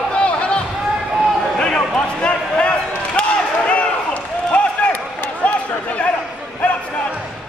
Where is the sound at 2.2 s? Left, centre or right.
Left.